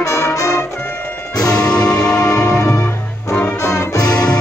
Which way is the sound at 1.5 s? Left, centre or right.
Centre.